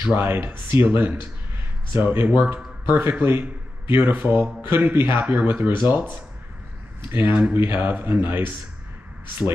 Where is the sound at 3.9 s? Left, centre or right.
Right.